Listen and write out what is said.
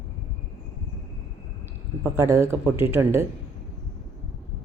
ഇപ്പോൾ കടുകൊക്കെ പൊട്ടിയിട്ടുണ്ട്.